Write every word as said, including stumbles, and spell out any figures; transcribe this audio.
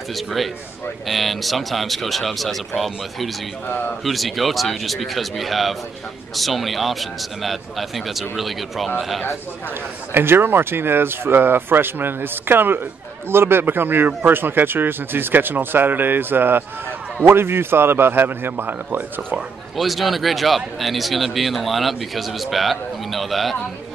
Is great, and sometimes Coach Hubbs has a problem with who does he who does he go to, just because we have so many options, and that I think that's a really good problem to have. And Jeremy Martinez, uh, freshman, is kind of a little bit become your personal catcher since he's catching on Saturdays. Uh, what have you thought about having him behind the plate so far? Well, he's doing a great job, and he's gonna be in the lineup because of his bat, and we know that. And